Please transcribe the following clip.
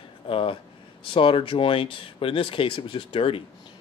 Solder joint, but in this case it was just dirty.